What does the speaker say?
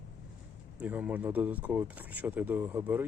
Його можна додатково підключати до габаритів.